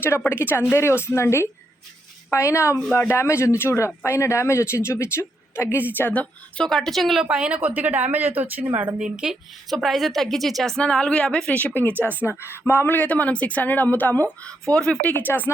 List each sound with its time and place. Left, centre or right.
0.3 s a woman's voice: left
6.0 s speech: left
6.7 s a woman's voice: centre
7.3 s speech: centre; by 8.9 s right
9.0 s speech: centre
9.6 s a woman's voice: centre; by 11.9 s left
11.9 s speech: right
12.2 s speech: left
14.7 s speech: centre
15.3 s speech: left